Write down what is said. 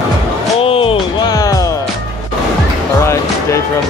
Oh, wow. All right, Jay from